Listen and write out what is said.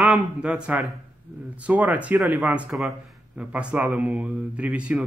Да, царь Цора, Тира Ливанского, послал ему древесину.